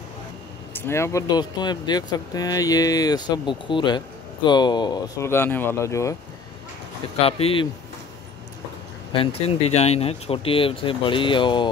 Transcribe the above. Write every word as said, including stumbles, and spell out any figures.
यहाँ पर दोस्तों आप देख सकते हैं ये सब बुखूर है को सुलगाने वाला जो है, ये काफ़ी फैंसिंग डिजाइन है, छोटी से बड़ी और।